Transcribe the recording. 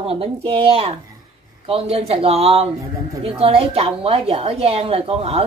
Là Bến Tre, con dân Sài Gòn. Dạ, dân Sài Gòn. Nhưng con lấy chồng á, dở dang là con ở.